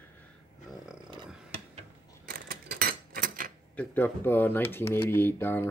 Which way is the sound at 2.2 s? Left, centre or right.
Right.